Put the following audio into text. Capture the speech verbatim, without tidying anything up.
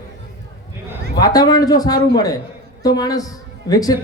વાતાવરણ જો સારું મળે તો માણસ વિકસિત.